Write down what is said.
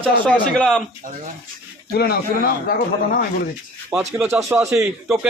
480 গ্রাম। তুলে নাও, তুলে নাও, রাখো, ফটো নাও, আমি বলে দিচ্ছি। 5 কিলো 480 টোকে।